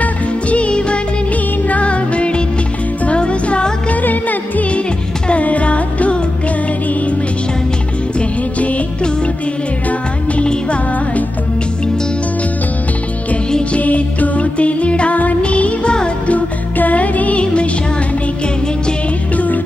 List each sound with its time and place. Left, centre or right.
0.0 s music: left
3.9 s music: left
5.3 s music: left
8.2 s music: left
10.4 s music: left
13.7 s music: left
16.3 s music: left
19.3 s music: left